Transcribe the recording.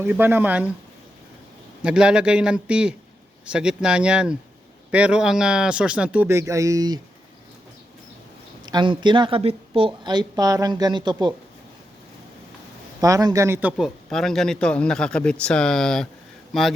Yung iba naman, naglalagay ng T sa gitna niyan. Pero ang source ng tubig ay ang kinakabit po ay parang ganito po. Parang ganito po. Parang ganito ang nakakabit sa mga.